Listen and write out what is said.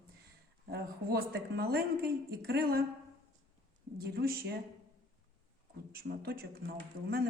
Хвостик маленький і крила ділю ще шматочок навпіл. У мене